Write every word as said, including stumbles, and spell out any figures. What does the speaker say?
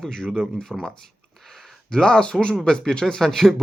źródeł informacji. Dla Służby Bezpieczeństwa nie